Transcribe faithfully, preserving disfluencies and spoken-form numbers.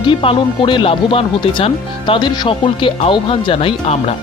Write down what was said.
পালন করে লাভবান হতে চান, তাদের সকলকে আহ্বান জানাই আমরা।